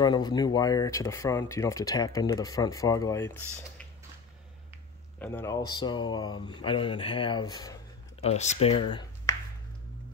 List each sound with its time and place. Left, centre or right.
0.0 s speech: centre
5.2 s speech: centre